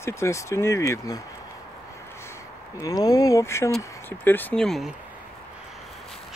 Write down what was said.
Растительностью не видно. Ну, в общем, теперь сниму.